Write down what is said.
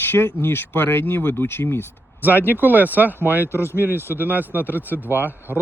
Ніж передній ведучий міст. Задні колеса мають розмірність 11 на 32.